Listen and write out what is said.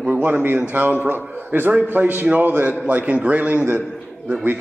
We want to be in town for. Is there any place, you know, that like in Grayling that we